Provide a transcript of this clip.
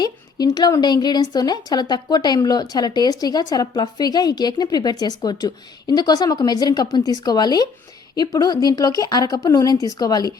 ఇంట్లో ఉండే ఇంగ్రీడియంట్స్తోనే చాలా తక్కువ టైంలో చాలా టేస్టీగా చాలా ప్లఫీగా ఈ కేక్ని ప్రిపేర్ చేసుకోవచ్చు. ఇందుకోసం ఒక మెజరింగ్ కప్పును తీసుకోవాలి. ఇప్పుడు దీంట్లోకి అరకప్పు నూనెని తీసుకోవాలి.